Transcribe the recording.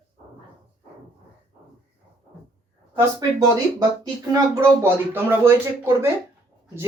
Cuspid বদ্বীপ বা তীক্ষ্ণাগ্র বদ্বীপ। তোমরা বইয়ে চেক করবে যে।